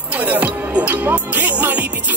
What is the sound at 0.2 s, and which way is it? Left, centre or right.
Music, centre.